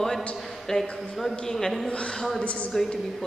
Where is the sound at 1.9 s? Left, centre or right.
Centre.